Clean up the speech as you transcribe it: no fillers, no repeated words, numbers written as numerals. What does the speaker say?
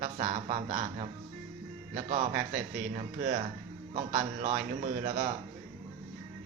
รักษาความสะอาดครับ แล้วก็แพ็คใส่ซีลครับเพื่อป้องกันรอยนิ้วมือแล้วก็